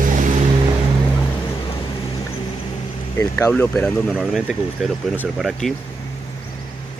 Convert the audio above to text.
El cable operando normalmente, como ustedes lo pueden observar aquí.